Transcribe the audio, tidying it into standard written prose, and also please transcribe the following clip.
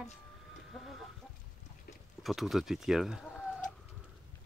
Po tutet pi tjerëve.